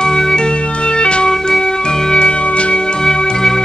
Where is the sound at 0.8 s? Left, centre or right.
Left.